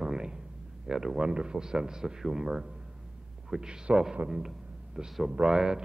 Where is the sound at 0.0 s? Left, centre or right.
Centre.